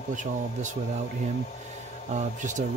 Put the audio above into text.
Accomplish all of this without him. Just a